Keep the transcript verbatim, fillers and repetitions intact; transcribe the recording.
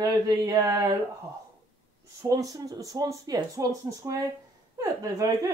Know, the uh, oh, Swanson, Swanson, yeah, Swanson Square. Yeah, they're very good.